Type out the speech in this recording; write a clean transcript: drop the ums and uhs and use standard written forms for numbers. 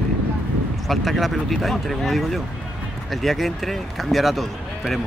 Falta que la pelotita entre, como digo yo. El día que entre cambiará todo, esperemos.